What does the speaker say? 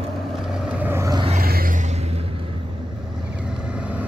(no speech)